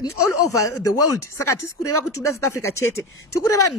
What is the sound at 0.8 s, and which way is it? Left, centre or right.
Speech, left.